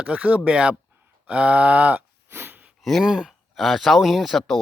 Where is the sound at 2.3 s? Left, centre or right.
Right.